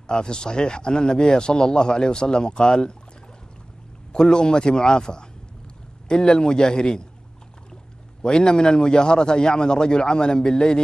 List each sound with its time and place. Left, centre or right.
0.0 s speech: left
4.1 s speech: left
8.2 s speech: left